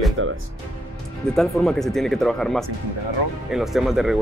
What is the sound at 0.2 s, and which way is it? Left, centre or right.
Speech, right.